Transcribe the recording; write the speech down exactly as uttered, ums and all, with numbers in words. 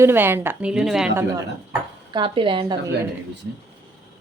നീലുവിന് വേണ്ട, നീലുവിന് വേണ്ടെന്ന് പറഞ്ഞു. കാപ്പി വേണ്ട നീലുവിന്.